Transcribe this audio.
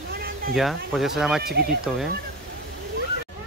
Ya, por eso era más chiquitito, ¿ven?